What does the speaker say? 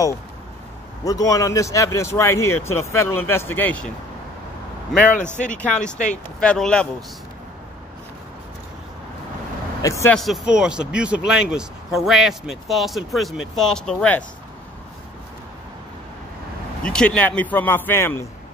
We're going on this evidence right here to the federal investigation. Maryland City, county, state, and federal levels. Excessive force, abusive language, harassment, false imprisonment, false arrest. You kidnapped me from my family.